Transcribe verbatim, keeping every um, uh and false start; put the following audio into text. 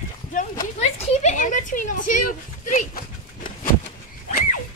Don't get Let's keep it in between all two, three.